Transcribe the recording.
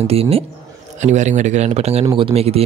තියෙන්නේ. අනිවාර්යෙන් වැඩ කරන්න පටන් ගන්න. මොකද මේකේ තියෙන.